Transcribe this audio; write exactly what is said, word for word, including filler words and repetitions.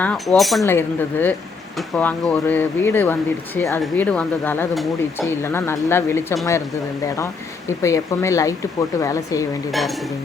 ஓப்பனில் இருந்தது. இப்போ அங்கே ஒரு வீடு வந்துடுச்சு. அது வீடு வந்ததால் அது மூடிடுச்சு. இல்லைன்னா நல்லா வெளிச்சமாக இருந்தது இந்த இடம். இப்போ எப்போவுமே லைட்டு போட்டு வேலை செய்ய வேண்டியதாக இருக்குது.